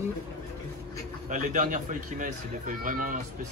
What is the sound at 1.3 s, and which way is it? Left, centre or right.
A man's voice, right.